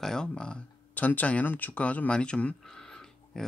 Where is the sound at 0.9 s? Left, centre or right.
Left.